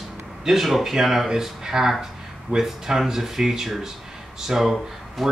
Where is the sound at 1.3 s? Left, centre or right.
Centre.